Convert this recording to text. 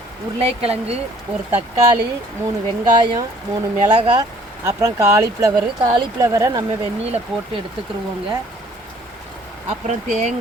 உருளைக்கிழங்கு, ஒரு தக்காளி, 3 வெங்காயம், 3 மிளகாய், அப்புறம் காலிஃப்ளவரை நம்ம வெந்நீரில் போட்டு எடுத்துக்கிருவோங்க. அப்புறம் தேங்காய்.